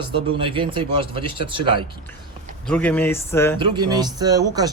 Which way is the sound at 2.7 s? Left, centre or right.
Centre.